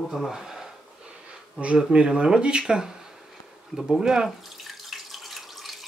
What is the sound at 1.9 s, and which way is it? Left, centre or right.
Speech, right.